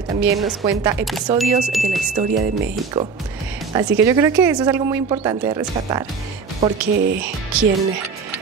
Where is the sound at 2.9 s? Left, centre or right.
Centre.